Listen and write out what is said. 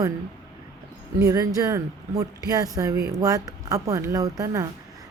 पण निरंजन मोठे असावे. वात आपण लावताना.